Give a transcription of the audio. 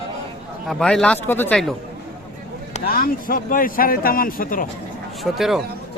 আর ভাই লাস্ট কত চাইলো? দাম সবাই সাড়ে তামান 17। 17।